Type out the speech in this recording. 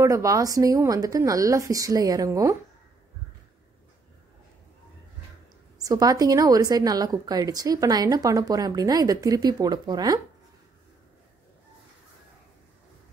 வாசனையும் வந்துட்டு நல்லா ஃபிஷ்ஷில் இறங்கும். ஸோ பார்த்தீங்கன்னா ஒரு சைடு நல்லா குக் ஆகிடுச்சு. இப்போ நான் என்ன பண்ண போகிறேன் அப்படின்னா இதை திருப்பி போட போகிறேன்.